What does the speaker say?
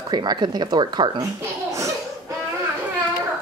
Creamer. I couldn't think of the word carton.